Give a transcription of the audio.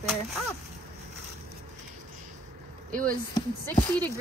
There. Ah! It was 60 degrees.